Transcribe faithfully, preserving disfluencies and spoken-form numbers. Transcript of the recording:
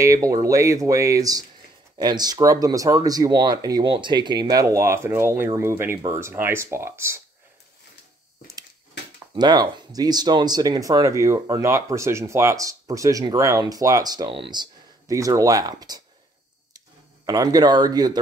Table or lathe ways and scrub them as hard as you want, and you won't take any metal off, and it'll only remove any burrs and high spots. Now, these stones sitting in front of you are not precision flats, precision ground flat stones. These are lapped. And I'm gonna argue that they're